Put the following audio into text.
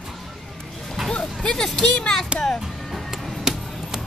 This is Keymaster.